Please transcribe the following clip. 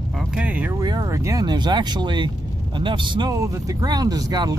Okay, here we are again. There's actually enough snow that the ground has got a